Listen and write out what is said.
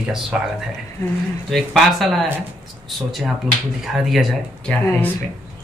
का स्वागत है। तो एक पार्सल आया है, सोचे आप लोगों को दिखा दिया जाए क्या है इसमें।